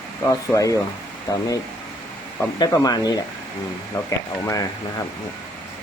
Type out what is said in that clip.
ก็สวยอยู่ แต่ไม่ ได้ประมาณนี้แหละเราแกะออกมานะครับ